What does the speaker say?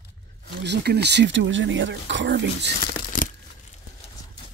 I was looking to see if there was any other carvings.